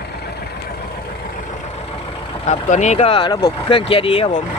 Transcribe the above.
ครับตัวนี้ก็ระบบเครื่องเกียร์ดีครับผม